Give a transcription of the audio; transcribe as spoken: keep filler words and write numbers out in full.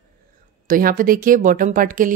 तो यहाँ पे देखिए बॉटम पार्ट के लिए।